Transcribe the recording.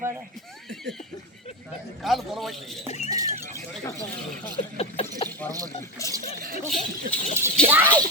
கால தொலைவை.